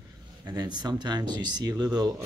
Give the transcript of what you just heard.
And then sometimes you see a little